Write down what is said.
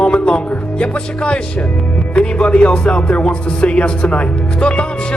Moment longer. Я почекаю ще. If anybody else out there wants to say yes tonight, Хто там ще